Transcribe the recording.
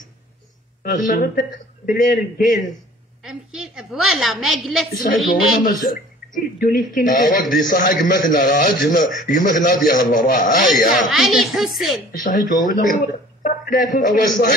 Tzemreḍ ad txedmeḍ bla argaz. Amek i, voilà, ma yella tezmer iman-is. Ddunit kan. Rak di ṣaḥa gma-tneɣ, gma-tneɣ ad yehḍer, aya. Ali Ḥusin. Ṣaḥit wawal. Awa, ṣaḥit.